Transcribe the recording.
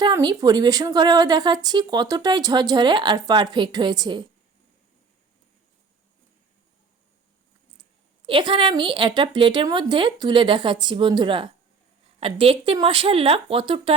আমি পরিবেশন করেও দেখাচ্ছি কতটাই ঝরঝরে আর পারফেক্ট হয়েছে। এখানে আমি একটা প্লেটের মধ্যে তুলে দেখাচ্ছি বন্ধুরা, আর দেখতে মাশাআল্লাহ কতটা।